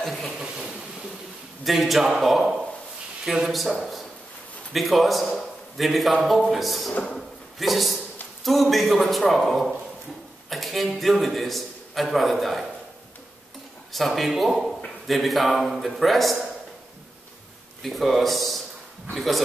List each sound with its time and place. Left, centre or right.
0.0 s speech: centre
0.4 s speech: centre
1.6 s a man's voice: centre
6.9 s speech: centre
7.2 s drawer open or close: centre
8.5 s a man's voice: centre
13.9 s a man's voice: centre
17.8 s a man's voice: centre